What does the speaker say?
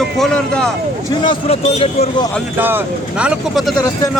ಕೋಲಾರದ ಶ್ರೀನಿವಾಸಪುರ ಟೋಲ್ಗೇಟ್ವರೆಗೂ ಅಲ್ಲಿ 4 ಪಥದ ರಸ್ತೆಯನ್ನು.